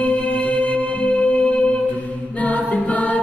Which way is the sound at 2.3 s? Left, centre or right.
Left.